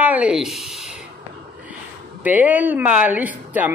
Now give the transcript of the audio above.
मालिश, तेल मालिशच्या.